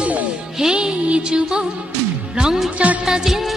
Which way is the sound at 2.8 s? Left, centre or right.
Right.